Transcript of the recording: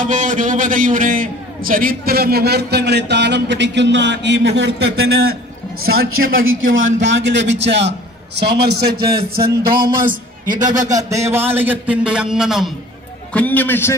രൂപതയുടെ ചരിത്ര മുഹൂർത്തങ്ങളെ താളം പിടിക്കുന്ന ഈ മുഹൂർത്തത്തിന് സാക്ഷ്യം വഹിക്കുവാൻ ഭാഗ്യം ലഭിച്ച സോമർസെറ്റ് സെന്റ് തോമസ് ഇടവക ദേവാലയത്തിന്റെ അങ്കണം കുഞ്ഞു മിഷൻ.